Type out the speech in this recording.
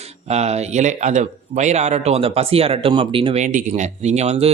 அந்த வயிறு ஆறட்டும், அந்த பசி ஆறட்டும் அப்படின்னு வேண்டிக்குங்க. நீங்கள் வந்து.